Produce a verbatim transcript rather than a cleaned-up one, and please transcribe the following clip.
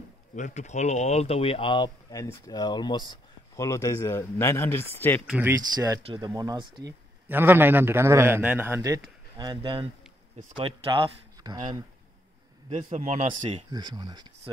We have to follow all the way up and uh, almost follow this uh, nine hundred step to reach uh, to the monastery. Another nine hundred, another Yeah, nine hundred, and then it's quite tough. Tough. And this is a monastery. This monastery. So.